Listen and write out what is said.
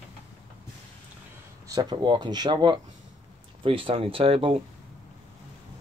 Separate walk-in shower, freestanding table.